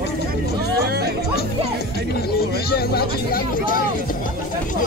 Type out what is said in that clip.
Iṣẹ́ máa ti lálùbáríkà.